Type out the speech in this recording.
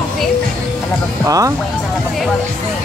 אה?